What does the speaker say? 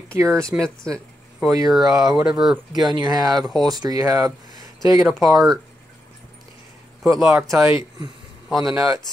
Your Smith, well, your whatever gun you have, holster you have, take it apart, put Loctite on the nuts.